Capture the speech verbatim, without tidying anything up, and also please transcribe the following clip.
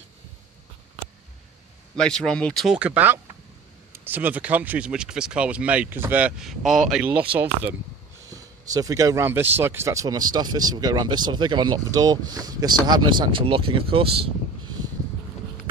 Later on, we'll talk about some of the countries in which this car was made, because there are a lot of them. So if we go round this side, because that's where my stuff is, so we'll go round this side. I think I've unlocked the door. Yes, I have no central locking, of course.